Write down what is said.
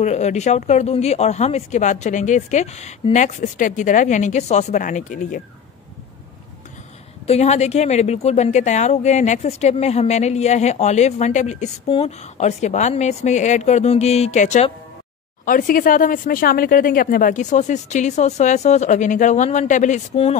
Dish out कर दूंगी और हम इसके बाद चलेंगे इसके नेक्स्ट स्टेप की तरफ, यानी कि सॉस बनाने के लिए। तो यहाँ देखिए मेरे बिल्कुल बन के तैयार हो गए हैं। नेक्स्ट स्टेप में मैंने लिया है olive 1 table spoon और इसके बाद मैं इसमें ऐड कर दूंगी केचप और इसी के साथ हम इसमें शामिल कर देंगे अपने बाकी sauces, chilli sauce, soya sauce और vinegar 1-1 table spoon.